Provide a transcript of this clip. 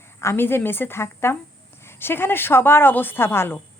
আমি যে মেসে থাকতাম সেখানে সবার অবস্থা ভালো।